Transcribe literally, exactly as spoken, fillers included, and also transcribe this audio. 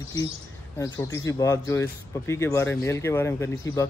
की छोटी सी बात जो इस पपी के बारे, मेल के बारे में करनी थी। बाकी।